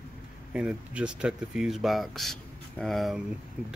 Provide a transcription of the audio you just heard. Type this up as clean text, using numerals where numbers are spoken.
And it just took the fuse box.